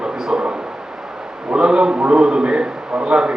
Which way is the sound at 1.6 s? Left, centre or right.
Right.